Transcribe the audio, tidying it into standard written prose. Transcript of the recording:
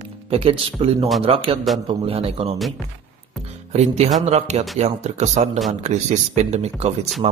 Pakej Perlindungan Rakyat dan Pemulihan Ekonomi, rintihan rakyat yang terkesan dengan krisis pandemik COVID-19.